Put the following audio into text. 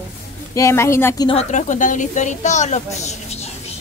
Ya me imagino aquí nosotros contando la historia y todo lo...